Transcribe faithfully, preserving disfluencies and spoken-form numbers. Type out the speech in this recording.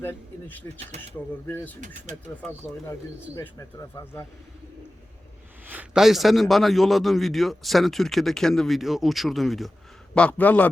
İnişli çıkışlı olur. Birisi üç metre fazla oynar, birisi beş metre fazla. Dayı, senin bana yolladığın video, senin Türkiye'de kendi video uçurduğun video. Bak vallahi.